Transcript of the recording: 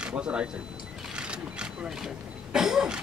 What's the right side?